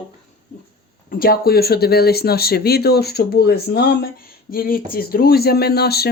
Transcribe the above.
Дякую, що дивились наше відео, що були з нами. Діліться з друзями нашими.